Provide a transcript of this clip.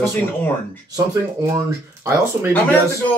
Something orange. Something orange. I also maybe I'm gonna have to go.